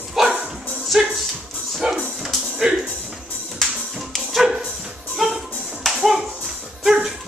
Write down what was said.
5, 6, 7, 8, 10, 11, 12, 13.